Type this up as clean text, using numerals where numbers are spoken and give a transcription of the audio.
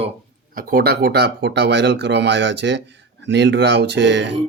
આ ખોટા ખોટા ફોટા વાયરલ કરવામાં આવ્યા છે. નીલ રાવ છે.